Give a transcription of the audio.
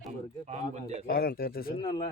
பாம்பு. பாதம் தெரியுது சார்.